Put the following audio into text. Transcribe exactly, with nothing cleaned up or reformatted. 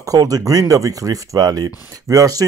Called the Grindavik Rift Valley. We are seeing